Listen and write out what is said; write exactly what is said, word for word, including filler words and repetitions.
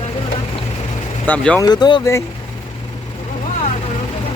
ตามยองยูทูบดิ.